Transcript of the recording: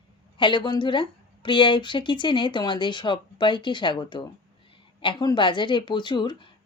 Hello বন্ধুরা, প্রিয়া ইপসা কিচেনে তোমাদের সবাইকে স্বাগত। এখন বাজারে প্রচুর